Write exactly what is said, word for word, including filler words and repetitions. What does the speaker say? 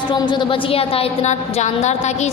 Storm से तो बच गया था, इतना जानदार था कि।